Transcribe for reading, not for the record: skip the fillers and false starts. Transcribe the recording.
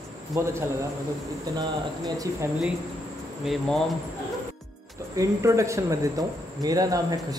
बहुत अच्छा लगा, मतलब इतनी अच्छी फैमिली, मेरी मॉम। तो इंट्रोडक्शन मैं देता हूँ, मेरा नाम है।